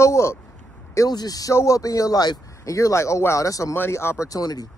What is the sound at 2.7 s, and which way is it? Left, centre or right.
Speech, left.